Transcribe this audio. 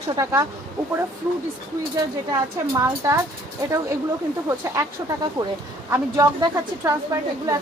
100 টাকা। উপরে fruit squeezer যেটা আছে মালটার, এটাও, এগুলো কিন্তু হচ্ছে 100 টাকা করে। আমি জগ দেখাচ্ছি ট্রান্সপারেন্ট, এগুলো।